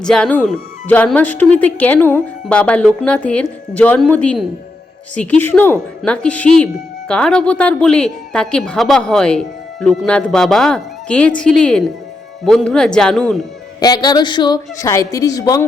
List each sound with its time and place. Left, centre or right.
0.0 s speech: centre
13.7 s a woman's voice: centre